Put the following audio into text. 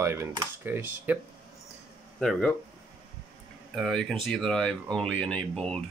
In this case. Yep, there we go. You can see that I've only enabled